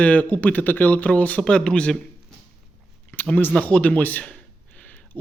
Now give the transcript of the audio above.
Купити такий електровелосипед, друзі, ми знаходимось.